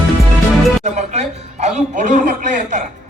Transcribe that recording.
ಮಕ್ಕಳೇ, ಅದು ಬಡವ್ರ ಮಕ್ಕಳೇ ಇರ್ತಾರ.